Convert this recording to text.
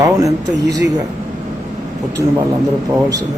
చావును ఎంత ఈజీగా పుట్టిన వాళ్ళందరూ పోవాల్సిందే.